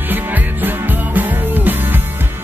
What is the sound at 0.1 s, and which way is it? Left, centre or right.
Music, right.